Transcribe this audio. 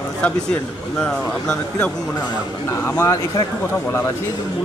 Sufficient না, আপনার কীরকম মনে হয় আপনার? না, আমার এখানে একটু কথা বলার আছে যে।